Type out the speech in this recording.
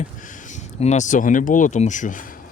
У нас цього не було, тому що